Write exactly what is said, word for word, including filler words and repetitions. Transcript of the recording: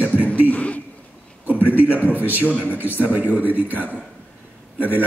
Aprendí, comprendí la profesión a la que estaba yo dedicado, la de la